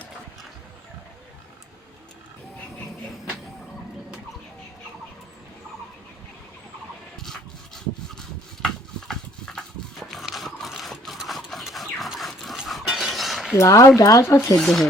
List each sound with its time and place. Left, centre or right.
8.6 s a sound: centre
13.6 s speech: left
14.6 s speech: centre